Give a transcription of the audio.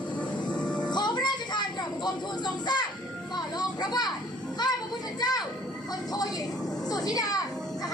ขอพระราชทานกราบบังคมทูลทรงทราบฝ่าละอองพระบาทข้าพระพุทธเจ้าพลโทหญิง สุธิดา